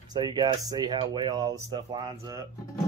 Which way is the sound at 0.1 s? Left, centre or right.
Centre.